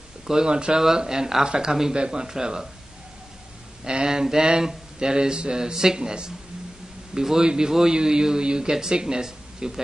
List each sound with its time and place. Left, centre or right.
0.5 s speech: right
0.7 s speech: centre
3.8 s speech: right